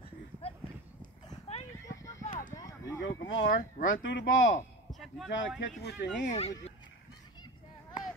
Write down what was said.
There you go. Come on. Run through the ball. You trying to catch it with your hands. With your.